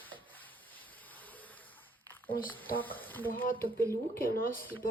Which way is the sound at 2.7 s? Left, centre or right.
Centre.